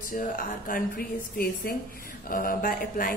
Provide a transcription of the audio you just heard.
Our country is facing by applying.